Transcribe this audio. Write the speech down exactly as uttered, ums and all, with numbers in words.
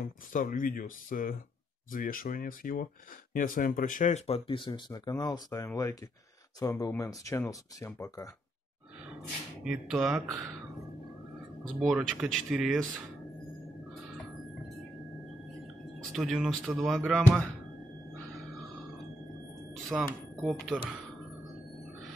Ставлю видео с взвешивания с его. Я с вами прощаюсь, подписываемся на канал, ставим лайки. С вами был Men's Channels, всем пока. Итак, сборочка четыре эс, сто девяносто два грамма. Сам коптер.